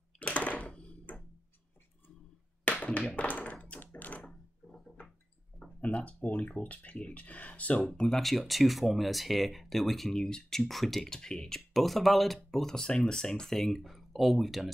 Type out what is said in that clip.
There we go. And that's all equal to pH. So we've actually got two formulas here that we can use to predict pH. Both are valid, both are saying the same thing. All we've done is